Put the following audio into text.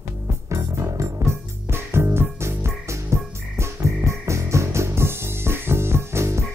(no speech)